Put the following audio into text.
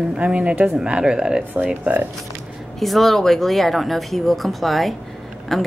I mean, it doesn't matter that it's late, but he's a little wiggly. I don't know if he will comply. I'm